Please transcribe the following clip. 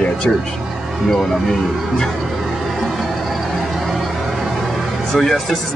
At church. You know what I mean? So yes, this is